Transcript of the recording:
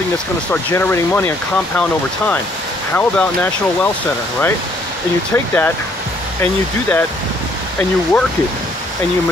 That's going to start generating money and compound over time. How about National Wealth Center, right? And you take that and you do that and you work it and you